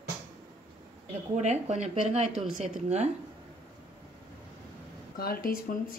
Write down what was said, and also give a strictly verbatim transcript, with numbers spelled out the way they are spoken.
இதை கூட கொஞ்சம் பெருங்காயத்தூள் சேர்த்துக்குங்க. கால் டீஸ்பூன்.